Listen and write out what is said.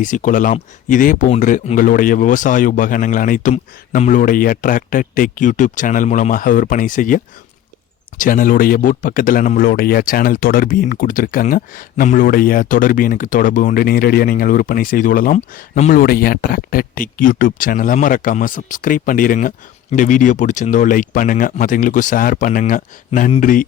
பேசிக்கொள்ளலாம். இதே போன்று உங்களுடைய விவசாய உபகரணங்கள் அனைத்தும் நம்மளுடைய tractor tech YouTube channel மூலமாக விற்பனை செய்ய சேனலுடைய போர்ட் பக்கத்தில் நம்மளுடைய சேனல் தொடர்பு எண் கொடுத்துருக்காங்க. நம்மளுடைய தொடர்பு எண்ணுக்கு தொடர்பு கொண்டு நேரடியாக நீங்கள் விற்பனை செய்து கொள்ளலாம். நம்மளுடைய டிராக்டர் டெக் யூடியூப் சேனலை மறக்காமல் சப்ஸ்கிரைப் பண்ணிடுங்க. இந்த வீடியோ பிடிச்சிருந்தோ லைக் பண்ணுங்கள், மற்றவங்களுக்கும் ஷேர் பண்ணுங்கள். நன்றி.